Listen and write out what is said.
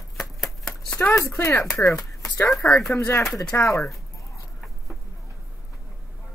Star's the cleanup crew. Star card comes after the Tower.